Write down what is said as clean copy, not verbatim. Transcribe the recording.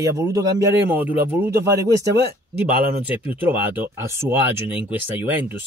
Ha voluto cambiare modulo, ha voluto fare questa, Dybala non si è più trovato a suo agio in questa Juventus.